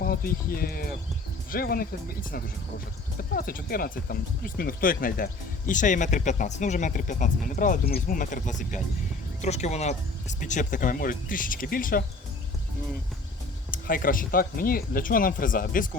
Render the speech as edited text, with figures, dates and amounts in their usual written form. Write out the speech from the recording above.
Багато їх є вживаних, якби, і ціна дуже хороша. Тобто 15, 14, там, плюс-мінус, хто як знайде. І ще є метр 15. Ну, вже метр 15 ми не брали, думаю, візьму метр 25. Трошки вона з підшипниками може трішечки більша. Хай краще так. Мені для чого нам фреза? Диску.